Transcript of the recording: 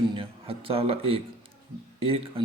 0, हातचा आला 1, 1. आणि.